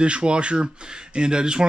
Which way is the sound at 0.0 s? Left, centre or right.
Right.